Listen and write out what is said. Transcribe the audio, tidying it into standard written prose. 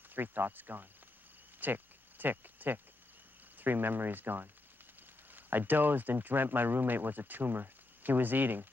Three thoughts gone. Tick, tick, tick. Three memories gone. I dozed and dreamt my roommate was a tumor. He was eating.